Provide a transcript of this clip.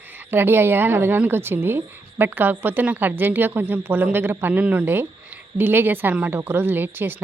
Ready అయ్యా అని అడగడానికి వచ్చింది. బట్ కాకపోతే నాకు అర్జెంటుగా కొంచెం పొలం దగ్గర పని ఉండే, డిలే చేశాను అనమాట, ఒకరోజు లేట్ చేసిన.